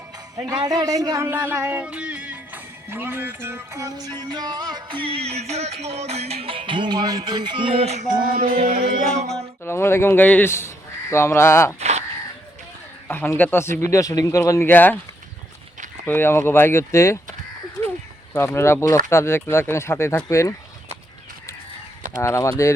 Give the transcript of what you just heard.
আসসালামু আলাইকুম গাইস। তো আমরা এখন গেতাছি ভিডিও শুটিং করবার নিগা, তো আমাকে বাইক করতে। তো আপনারা ব্লগটা দেখতে থাকবেন, সাথে থাকবেন। আর আমাদের।